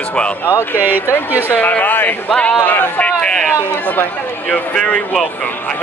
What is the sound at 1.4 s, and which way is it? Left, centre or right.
Speech, left.